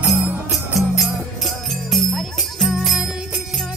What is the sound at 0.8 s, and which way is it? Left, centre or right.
Music, centre.